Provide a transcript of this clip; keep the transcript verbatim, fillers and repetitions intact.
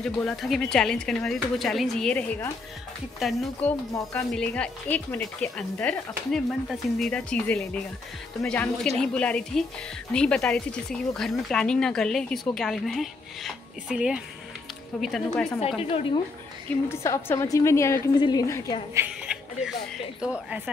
जो बोला था कि मैं चैलेंज करने वाली हूँ, तो वो चैलेंज ये रहेगा कि तन्नू को मौका मिलेगा एक मिनट के अंदर अपने मन पसंदीदा चीज़ें लेने का। तो मैं जानबूझ के नहीं बुला रही थी, नहीं बता रही थी, जिससे कि वो घर में प्लानिंग ना कर ले कि इसको क्या लेना है, इसीलिए तो अभी तन्नू को ऐसा मौका एक्साइटेड हो रही हूँ कि मुझे अब समझ ही में नहीं आएगा कि मुझे लेना क्या है। अरे बाप रे। तो ऐसा।